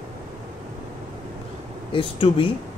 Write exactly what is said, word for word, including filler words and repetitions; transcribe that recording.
is to be.